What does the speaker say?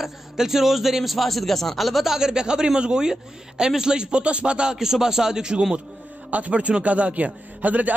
تیٚلہِ چھِ روزدٲری أمِس فاسد گژھان۔ البتہ اگر بے خبری منٛز گوٚو یہِ، أمِس لٔج پوٚتُس پتہ کہِ صبح صادق چھُ گوٚمُت، اتھ پٮ۪ٹھ چھُنہٕ قضا کینٛہہ۔ حضرت۔